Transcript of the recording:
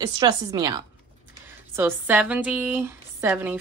It stresses me out. So 70, 75.